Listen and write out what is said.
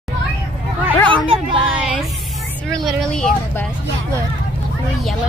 We're on the bus. We're literally in the bus. Yeah. Look, the yellow.